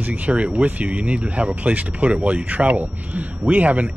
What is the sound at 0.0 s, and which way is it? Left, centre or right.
Speech, right.